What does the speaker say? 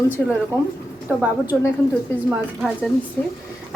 ছিল এরকম। তো বাবুর জন্য এখন 2 পিস মাছ ভাজা নিচ্ছি।